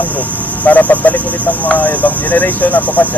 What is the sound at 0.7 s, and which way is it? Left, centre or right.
Speech, left.